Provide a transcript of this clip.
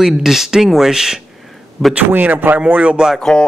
Distinguish between a primordial black hole